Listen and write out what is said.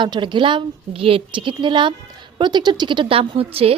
কাউন্টারে গেলাম, গিয়ে টিকিট নিলাম। প্রত্যেকটা টিকিটের দাম হচ্ছে